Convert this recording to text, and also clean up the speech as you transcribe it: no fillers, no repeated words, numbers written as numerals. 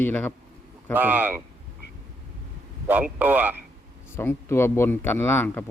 แล้วครับ ครับผม ล่างสองตัว สองตัวบนกันล่างครับ